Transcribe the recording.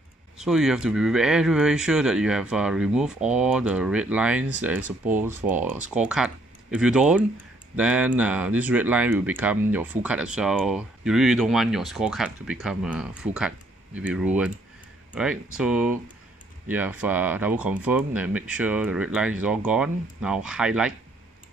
So you have to be very, very sure that you have removed all the red lines that is supposed for a score card. If you don't, then this red line will become your full card as well. You really don't want your score card to become a full card. It will be ruined. Right? So you have double confirm and make sure the red line is all gone. Now highlight.